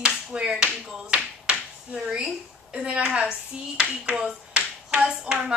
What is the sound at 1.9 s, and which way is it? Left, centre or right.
A woman's voice, centre.